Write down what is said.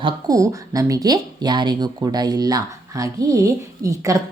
ಹಕ್ಕು ನಮಗೆ ಯಾರಿಗೂ ಕೂಡ ಇಲ್ಲ. ಹಾಗೆಯೇ ಈ.